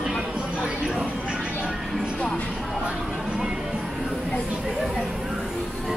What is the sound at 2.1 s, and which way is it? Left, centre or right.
Music, left.